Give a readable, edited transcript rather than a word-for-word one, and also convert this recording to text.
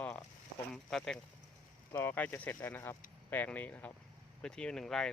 ผมตัดแต่ง รอใกล้จะเสร็จแล้วนะครับ แปลงนี้นะครับ พื้นที่1 ไร่